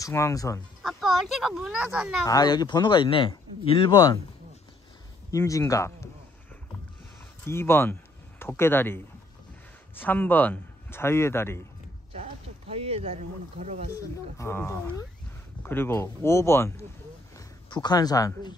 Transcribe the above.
중앙선. 아빠 어디가 무너졌나? 아, 여기 번호가 있네. 1번 임진각, 2번 도깨다리, 3번 자유의 다리. 저쪽 자유의 다리는 걸어갔으니까. 아, 그리고 5번 북한산.